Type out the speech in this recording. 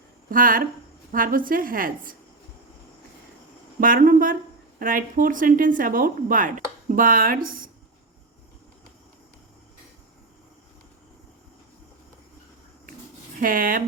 Verb, verb হচ্ছে has. 12 number, write four sentence about bird. Birds have.